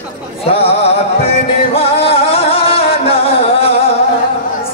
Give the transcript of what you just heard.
साथ निभाना।